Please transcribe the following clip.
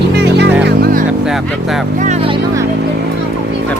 แม่ย่างอย่างมั่งอะ แซ่บแซ่บแซ่บ ย่างอะไรมั่งอะ แซ่บ